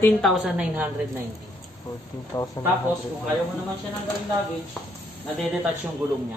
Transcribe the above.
14,990. 14,900. Tapos, kung ayaw mo naman siya ng gawing luggage, nade-detach yung gulong niya.